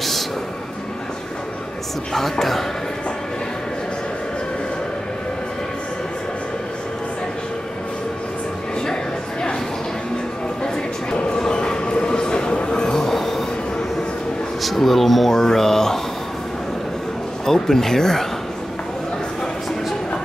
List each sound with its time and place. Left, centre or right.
2.1 s speech: centre
10.6 s bow-wow: left
13.0 s train: centre
14.6 s speech: centre
17.5 s speech: centre